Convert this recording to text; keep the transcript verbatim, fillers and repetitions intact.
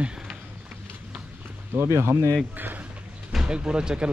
तो अभी हमने एक एक पूरा चक्कर।